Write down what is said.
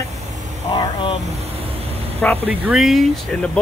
Are properly greased and the